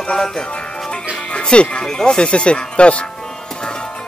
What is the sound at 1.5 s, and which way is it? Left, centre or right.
Speech, left.